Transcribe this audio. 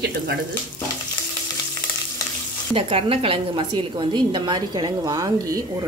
கடுகு. இந்த கருணக்கிழங்கு மசியலுக்கு வந்து இந்த மாதிரி கிழங்கு வாங்கி ஒரு